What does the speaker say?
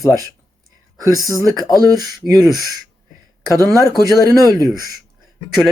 Hırsızlık alır yürür. Kadınlar kocalarını öldürür.